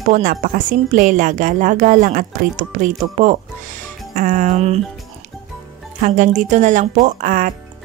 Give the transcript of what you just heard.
Po, napakasimple, laga-laga lang at prito-prito po. Hanggang dito na lang po at